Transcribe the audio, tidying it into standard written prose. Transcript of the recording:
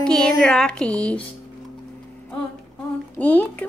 King Rocky. Oh. Nick.